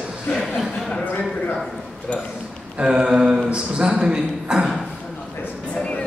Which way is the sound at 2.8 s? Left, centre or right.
Centre.